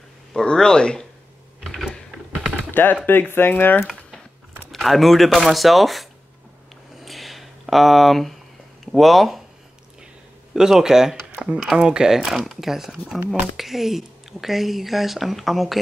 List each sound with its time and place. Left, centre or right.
0.3 s speech: centre
2.7 s speech: left
4.6 s speech: centre
7.0 s a sound: centre
8.8 s speech: centre
10.5 s speech: centre